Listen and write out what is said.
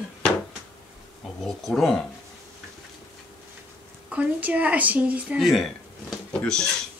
あ、わからん。こんにちは、しんいちさん。いいね。よし。